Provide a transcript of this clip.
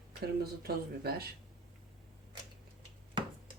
Kırmızı toz biber.